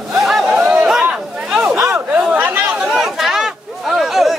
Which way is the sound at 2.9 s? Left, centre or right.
Centre.